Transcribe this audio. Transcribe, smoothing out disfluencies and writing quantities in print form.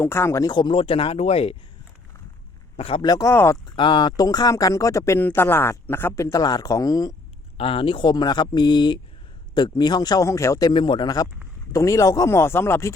ตรงข้ามกับนิคมโรจนะด้วย นะครับ แล้วก็ ตรงข้ามกันก็จะเป็นตลาดนะครับ เป็นตลาดของ นิคมนะครับ มี ตึกมีห้องเช่าห้องแถวเต็มไปหมดนะครับ ตรงนี้เราก็เหมาะสำหรับที่